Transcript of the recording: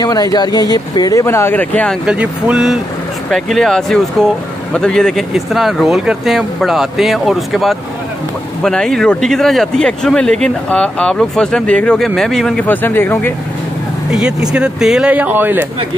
बनाई जा रही हैं, ये पेड़े बना के रखे हैं अंकल जी, फुल स्पैकी लिहाज से उसको, मतलब ये देखें इस तरह रोल करते हैं, बढ़ाते हैं और उसके बाद बनाई रोटी की तरह जाती है एक्चुअल में। लेकिन आप लोग फर्स्ट टाइम देख रहे होगे, मैं भी इवन के फर्स्ट टाइम देख रहा हूँ कि ये इसके अंदर तेल है या ऑयल है?